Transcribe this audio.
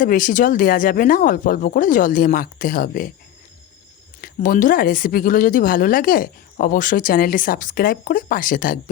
বেশি জল দেওয়া যাবে না, অল্প অল্প করে জল দিয়ে মাখতে হবে। বন্ধুরা, রেসিপিগুলো যদি ভালো লাগে অবশ্যই চ্যানেলটি সাবস্ক্রাইব করে পাশে থাকবে।